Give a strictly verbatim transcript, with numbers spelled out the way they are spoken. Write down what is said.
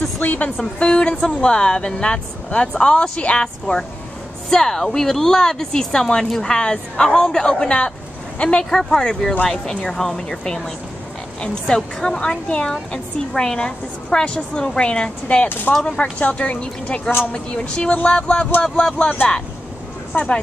To sleep and some food and some love, and that's that's all she asked for. So we would love to see someone who has a home to open up and make her part of your life and your home and your family. And so come on down and see Raina, this precious little Raina, today at the Baldwin Park Shelter, and you can take her home with you, and she would love, love, love, love, love that. Bye-bye.